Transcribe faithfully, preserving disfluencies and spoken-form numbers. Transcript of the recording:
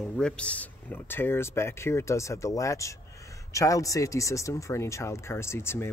No rips, no tears. Back here it does have the latch. Child safety system for any child car seats you may